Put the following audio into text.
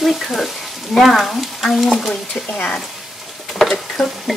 Cooked. Now I am going to add the cooked